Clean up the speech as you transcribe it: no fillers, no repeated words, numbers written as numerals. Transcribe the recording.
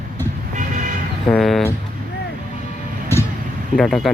হ্যাঁ, ডাটা।